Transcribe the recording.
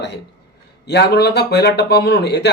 आहे. या आंदोलनाचा पहिला टप्पा म्हणून येत्या